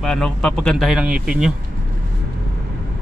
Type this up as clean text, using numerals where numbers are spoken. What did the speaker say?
Paano papagandahin ang ngipin nyo.